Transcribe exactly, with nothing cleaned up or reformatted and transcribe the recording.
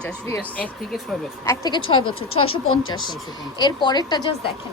এক থেকে ছয় বছর। এক থেকে ছয় বছর, ছয়শো পঞ্চাশ। ছয়শো পঞ্চাশ। এর পরেরটা জাস্ট দেখেন।